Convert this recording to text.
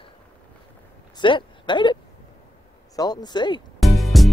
That's it, made it. Salton Sea.